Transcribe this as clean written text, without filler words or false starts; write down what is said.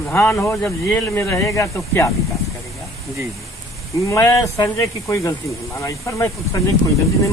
प्रधान हो, जब जेल में रहेगा तो क्या विकास करेगा? जी जी। मैं संजय की कोई गलती नहीं माना इस पर, मैं संजय की कोई गलती नहीं।